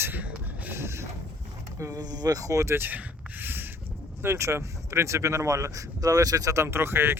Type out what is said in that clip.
Виходить. Ну нічого, в принципі, нормально. Залишиться там трохи.